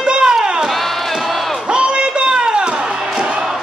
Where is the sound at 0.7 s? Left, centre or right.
Centre.